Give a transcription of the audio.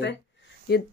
ये।